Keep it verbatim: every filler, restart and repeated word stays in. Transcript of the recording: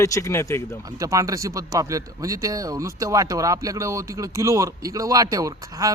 चिकण्यात एकदम. आणि त्या पांढऱ्या शिपत पापलेट म्हणजे ते नुसत्या वाट्यावर, आपल्याकडे तिकडे किलोवर, इकडे वाट्यावर खा.